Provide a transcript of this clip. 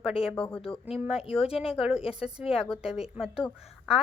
ಪಡೆಯಬಹುದು. ನಿಮ್ಮ ಯೋಜನೆಗಳು ಯಶಸ್ವಿಯಾಗುತ್ತವೆ ಮತ್ತು.